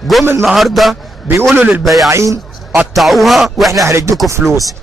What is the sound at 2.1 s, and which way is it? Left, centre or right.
Speech, right.